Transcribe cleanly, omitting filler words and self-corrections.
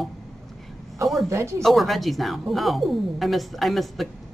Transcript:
Oh, we're veggies now. Oh, we're veggies now. Oh, I missed the.